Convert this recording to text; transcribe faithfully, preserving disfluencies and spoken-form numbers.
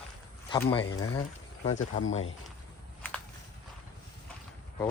ทำใหม่นะฮะ น่าจะทำใหม่